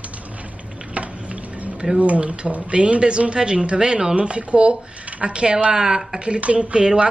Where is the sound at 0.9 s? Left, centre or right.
Right.